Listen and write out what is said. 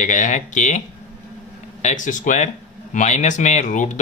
गया है के x square minus में